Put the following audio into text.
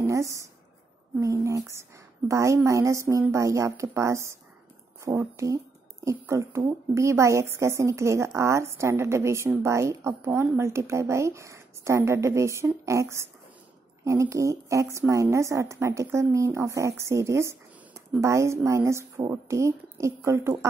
Minus mean x, y minus mean y आपके पास 40 equal to b by x कैसे निकलेगा, r standard deviation y upon multiply by standard deviation x, यानी कि x minus arithmetical mean of x series y minus 40 equal to।